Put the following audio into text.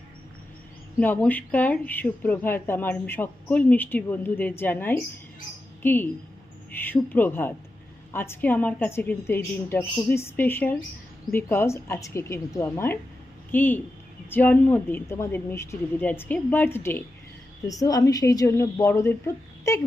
নমস্কার, সুপ্রভাত। আমার সকল মিষ্টি বন্ধুদের জানাই কি সুপ্রভাত। আজকে আমার কাছে কিন্তু এই দিনটা খুবই স্পেশাল, because আজকে কিন্তু আমার কি জন্মদিন, তোমাদের মিষ্টি দিদির আজকে বার্থডে। তো সো আমি সেই জন্য বড়দের প্রত্যেক